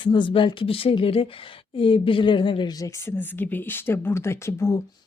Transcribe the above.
Belki bir şeyleri birilerine vereceksiniz gibi. İşte buradaki bu.